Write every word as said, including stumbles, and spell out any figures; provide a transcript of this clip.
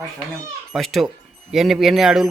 First ఎన్ని ఎన్ని అడుగులు?